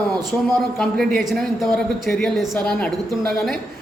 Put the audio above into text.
సోమవారం కంప్లైంట్ చేసినా ఇంతవరకు చర్యలు చేస్తారా అని అడుగుతుండగానే.